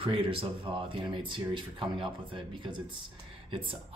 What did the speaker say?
Creators of the animated series for coming up with it, because it's.